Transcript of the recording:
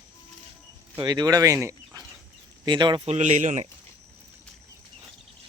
So ఇది కూడా పోయింది. దీంట్లో కూడా ఫుల్ నీళ్ళు ఉన్నాయి.